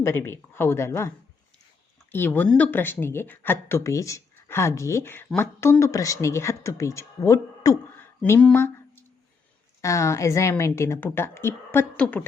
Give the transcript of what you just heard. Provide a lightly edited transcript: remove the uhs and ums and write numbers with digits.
ಬರಿಬೇಕು, ಹೌದಲ್ವಾ? ಈ ಒಂದು ಪ್ರಶ್ನೆಗೆ 10 ಪೇಜ್, ಹಾಗೆಯೇ ಮತ್ತೊಂದು ಪ್ರಶ್ನೆಗೆ 10 ಪೇಜ್. ಒಟ್ಟು ನಿಮ್ಮ ಅಸೈನ್ಮೆಂಟಿನ ಪುಟ 20 ಪುಟ.